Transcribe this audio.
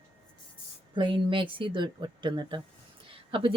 Plain maxi ഇത് ഒറ്റൊന്ന് കേട്ടോ. അപ്പോൾ.